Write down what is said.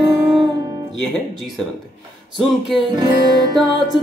ये है G7 पे। सुन के ये दास्तां।